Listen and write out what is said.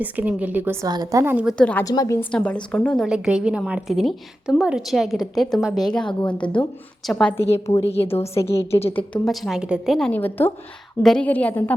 ನಿಮಗೆಲ್ಲರಿಗೂ ಸ್ವಾಗತ. ನಾನಿವತ್ತು ರಾಜ್ಮಾ ಬೀನ್ಸ್ನ ಬಳಸ್ಕೊಂಡು ಒಂದೊಳ್ಳೆ ಗ್ರೇವಿನ ಮಾಡ್ತಿದ್ದೀನಿ. ತುಂಬ ರುಚಿಯಾಗಿರುತ್ತೆ, ತುಂಬ ಬೇಗ ಆಗುವಂಥದ್ದು. ಚಪಾತಿಗೆ, ಪೂರಿಗೆ, ದೋಸೆಗೆ, ಇಡ್ಲಿ ಜೊತೆಗೆ ತುಂಬ ಚೆನ್ನಾಗಿರುತ್ತೆ. ನಾನಿವತ್ತು ಗರಿ ಗರಿಯಾದಂಥ.